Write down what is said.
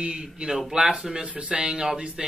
You know, blasphemous for saying all these things.